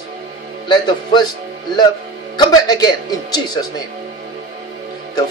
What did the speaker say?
Let the first love come back again in Jesus' name. The